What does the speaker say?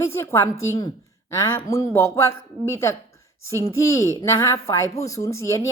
ไม่ใช่ความจริงนะมึงบอกว่ามีแต่สิ่งที่นะฮะฝ่ายผู้สูญเสียเนี่ย